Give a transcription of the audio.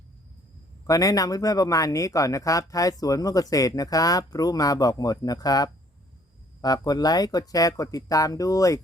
ก็แนะนำเพื่อนๆประมาณนี้ก่อนนะครับ ท้ายสวนมะเกษตรนะครับ รู้มาบอกหมดนะครับ ฝากกดไลค์กดแชร์กดติดตามด้วย